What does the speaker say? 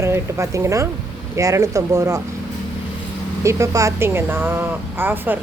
Rate பார்த்தீங்கன்னா 250 ரூபா. இப்போ பார்த்தீங்கன்னா ஆஃபர்.